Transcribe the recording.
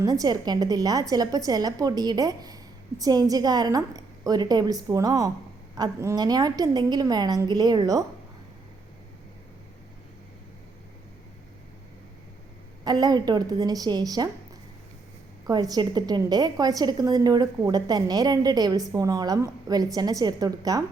ഒന്നും ചേർക്കേണ്ടതില്ല. ചിലപ്പോൾ ചില പൊടിയുടെ ചേഞ്ച് കാരണം 1 ടേബിൾ സ്പൂണോ അങ്ങനെയായിട്ട് എന്തെങ്കിലും വേണമെങ്കിലേ ഉള്ളൂ. എല്ലാം ഇട്ട് കൊടുത്തതിന് ശേഷം കുഴച്ചെടുത്തിട്ടുണ്ട്. കുഴച്ചെടുക്കുന്നതിന്റെ കൂടെ തന്നെ 2 ടേബിൾ സ്പൂണോളം വെളിച്ചെണ്ണ ചേർത്ത് കൊടുക്കാം.